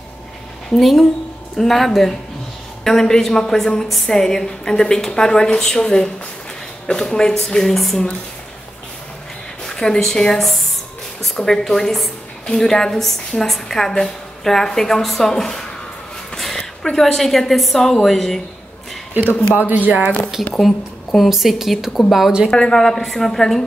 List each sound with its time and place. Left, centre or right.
0.7 s a woman's voice: centre
9.7 s a woman's voice: centre
16.5 s a sound: centre
17.0 s a woman's voice: centre
19.6 s speech: right
20.6 s a woman's voice: centre
22.5 s a woman's voice: centre